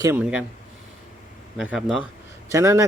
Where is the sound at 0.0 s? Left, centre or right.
Centre.